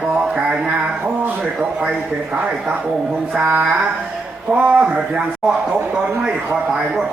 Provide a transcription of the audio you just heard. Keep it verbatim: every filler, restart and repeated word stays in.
กกายาขอให้ตกไปเขตใต้ตะองหงสา ขอให้เพียงขอตกต้นไม้ขอตายรถ